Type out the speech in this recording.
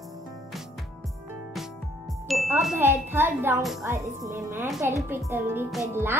तो अब है थर्ड राउंड और इसमें मैं पहले पिक करूंगी, फिर।